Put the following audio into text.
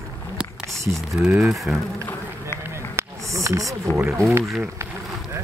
6-2, enfin, 6 pour les rouges.